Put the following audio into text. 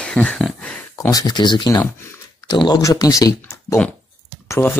Com certeza que não. Então logo já pensei, bom, provavelmente.